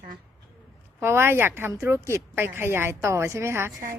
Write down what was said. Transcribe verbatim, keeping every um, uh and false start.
ค่ะ เพราะว่าอยากทำธุรกิจไปขยายต่อใช่ไหมคะ ใช่